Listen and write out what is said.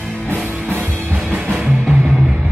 (no speech)